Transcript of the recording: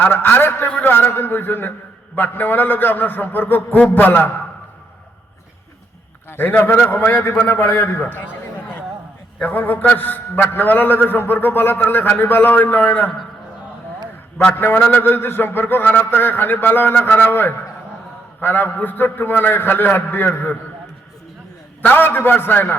আর আরেক টেবিলো আরেকজন বইছইন, বাটনেওয়ালার লগে আপনার সম্পর্ক খুব ভালা, এইন আপনারে কমাইয়া দিবা না বাড়াইয়া দিবা? এখন কউক্কা, বাটনেওয়ালার লগে সম্পর্ক ভালা থাকলে খানি ভালা অয় না অয় না? বাটনেওয়ালার লগে যদি সম্পর্ক খারাপ থাকে, খানি ভালা অয় না খারাপ অয়? খারাপ। গুস্তর টুমা নাই, খালি হাড্ডি আর জোর। তাও দিবার চায় না।